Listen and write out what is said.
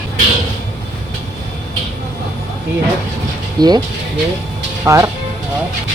T H A A R R.